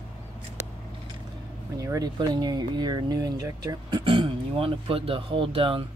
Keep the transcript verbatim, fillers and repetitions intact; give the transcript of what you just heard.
When you're ready to put in your, your new injector, you want to put the hold down.